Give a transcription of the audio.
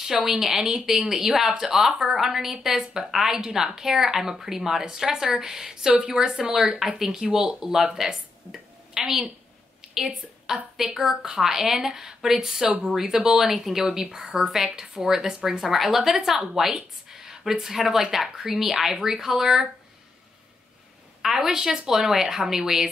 Showing anything that you have to offer underneath this, but I do not care. I'm a pretty modest dresser. So if you are similar, I think you will love this. I mean, it's a thicker cotton, but it's so breathable, and I think it would be perfect for the spring summer. I love that it's not white, but it's kind of like that creamy ivory color. I was just blown away at how many ways